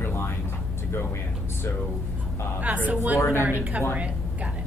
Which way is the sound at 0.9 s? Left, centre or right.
Left.